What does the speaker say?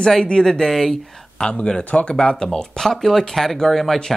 Idea of the day, I'm going to talk about the most popular category on my channel.